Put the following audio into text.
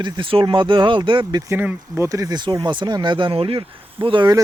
Botrytis olmadığı halde bitkinin botrytis olmasına neden oluyor. Bu da öyle.